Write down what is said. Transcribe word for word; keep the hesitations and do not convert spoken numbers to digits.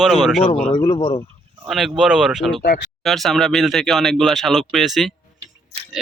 বড় বড় সবগুলো। বড় বড়, এগুলো বড়। অনেক বড় বড় শালুক। Viewers, আমরা বিল থেকে অনেকগুলা শালুক পেয়েছি।